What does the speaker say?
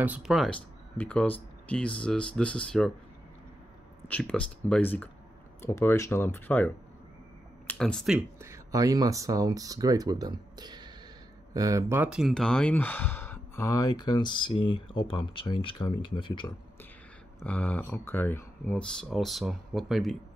I'm surprised because this is your cheapest basic operational amplifier, and still Aiyima sounds great with them. But in time I can see op-amp change coming in the future. Okay, what's also what may be